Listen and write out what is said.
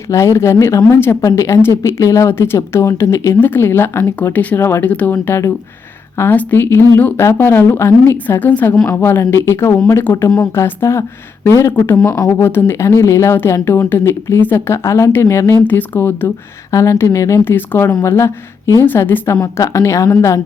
Lawyer గారిని రమ్మని చెప్పండి అని చెప్పి లీలావతి చెప్తూ ఉంటుంది. ఎందుకు లీలా అని కోటేశ్వరరావు అడుగుతూ ఉంటాడు. ఆస్తి, ఇల్లు, వ్యాపారాలు అన్నీ సగం సగం అవ్వాలండి, ఇక ఉమ్మడి కుటుంబం కాస్త వేరే కుటుంబం అవ్వబోతుంది అని లీలావతి అంటూ ఉంటుంది. ప్లీజ్ అక్క, అలాంటి నిర్ణయం తీసుకోవద్దు, అలాంటి నిర్ణయం తీసుకోవడం వల్ల ఏం సాధిస్తామక్క అని ఆనంద.